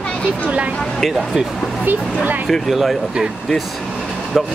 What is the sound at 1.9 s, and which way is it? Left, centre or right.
Speech, right.